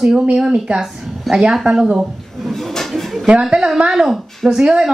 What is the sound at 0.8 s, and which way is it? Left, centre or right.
Speech, centre.